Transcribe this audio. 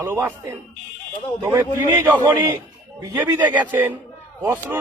ভালোবাসতেন। তবে তিনি যখনই বিজেপিতে গেছেন, প্রশ্ন।